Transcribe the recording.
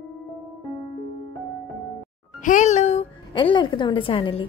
Hello എല്ലാവർക്കും നമ്മുടെ ചാനലിലേക്ക്.